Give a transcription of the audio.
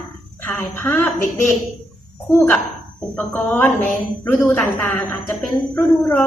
ถ่ายภาพเด็กๆ คู่กับอุปกรณ์ในฤดูต่างๆ อาจจะเป็นฤดูร้